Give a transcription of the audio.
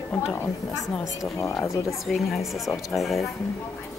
Und da unten ist ein Restaurant, also deswegen heißt es auch Drei Welten.